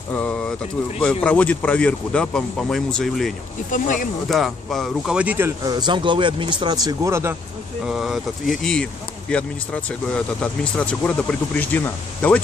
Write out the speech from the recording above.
Проводит проверку, да, по моему заявлению. И по моему. Да, руководитель, замглавы администрации города и администрация города предупреждена. Давайте.